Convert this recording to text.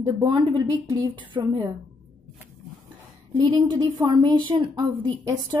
The bond will be cleaved from here, leading to the formation of the ester.